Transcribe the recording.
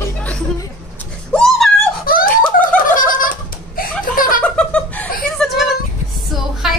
So hi.